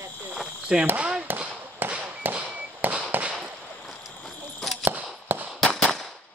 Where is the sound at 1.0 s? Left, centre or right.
Centre.